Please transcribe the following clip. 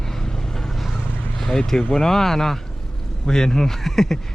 ไปถือบ่เนาะเนาะบ่เห็นหู